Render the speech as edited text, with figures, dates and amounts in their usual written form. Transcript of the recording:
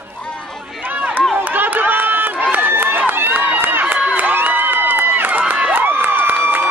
Go, Devon!